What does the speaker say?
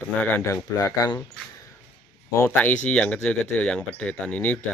Karena kandang belakang mau tak isi yang kecil-kecil, yang pedetan ini udah